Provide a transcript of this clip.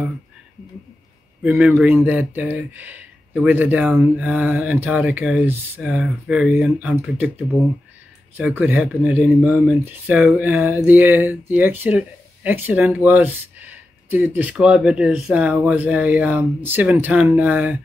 Remembering that the weather down Antarctica is very unpredictable, so it could happen at any moment. So the accident was, to describe it as, was a 7-ton